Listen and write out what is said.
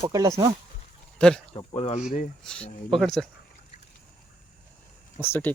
पकडलास ना? तर चप्पल घालू दे. पकड, चल. मस्त. ठीक.